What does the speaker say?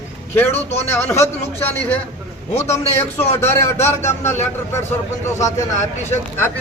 ખેડૂતોને અનહદ નુકસાની છે. હું તમને 118 18 ગામના લેટર પેડ સરપંચો સાથેના આપી.